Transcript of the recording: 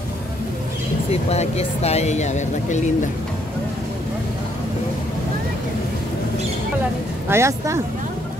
Sí, pues aquí está ella, ¿verdad? Qué linda. Allá está.